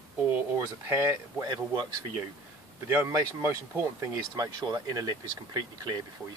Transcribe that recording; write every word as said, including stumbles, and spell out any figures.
or, or as a pair, whatever works for you. But the most, most important thing is to make sure that inner lip is completely clear before you